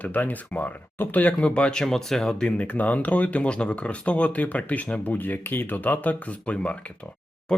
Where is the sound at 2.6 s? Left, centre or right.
Left.